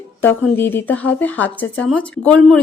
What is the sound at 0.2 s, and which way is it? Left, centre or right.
A woman's voice, centre.